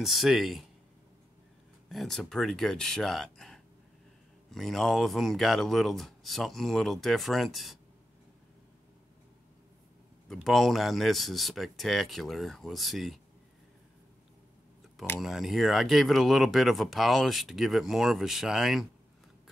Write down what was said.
See, that's a pretty good shot. I mean, all of them got a little something a little different. The bone on this is spectacular. We'll see the bone on here. I gave it a little bit of a polish to give it more of a shine.